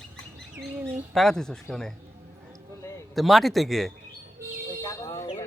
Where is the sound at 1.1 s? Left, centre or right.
Centre.